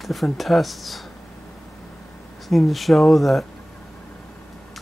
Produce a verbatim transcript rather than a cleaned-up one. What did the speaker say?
Different tests seem to show that.